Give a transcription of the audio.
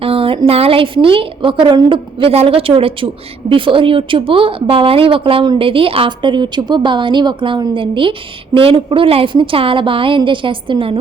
నా లైఫ్ని ఒక రెండు విధాలుగా చూడొచ్చు. బిఫోర్ యూట్యూబ్ భవానీ ఒకలా ఉండేది, ఆఫ్టర్ యూట్యూబ్ భవానీ ఒకలా ఉందండి. నేను ఇప్పుడు లైఫ్ని చాలా బాగా ఎంజాయ్ చేస్తున్నాను.